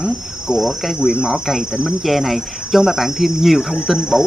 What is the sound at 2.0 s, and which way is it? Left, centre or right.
Cricket, centre.